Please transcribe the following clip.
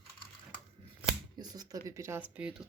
Yusuf tabi biraz büyüdü.